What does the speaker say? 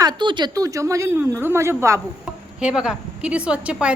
तूच तूच माझे नुनू, माझे बाबू. हे बघा किती स्वच्छ पाय.